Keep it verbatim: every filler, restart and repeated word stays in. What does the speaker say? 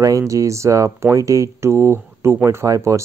Range is uh, zero point eight to two point five percent.